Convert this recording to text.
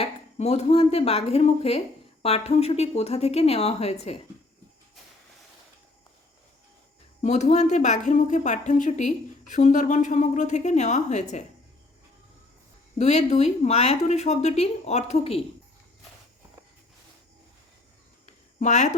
1. মধু আনতে বাঘের মুখে পাঠ্যাংশটি কোথা থেকে নেওয়া হয়েছে? মধু আনতে বাঘের মুখে পাঠ্যাংশটি সুন্দরবন সমগ্র থেকে নেওয়া হয়েছে। 2-2, মায়াতরী শব্দটির অর্থ কী?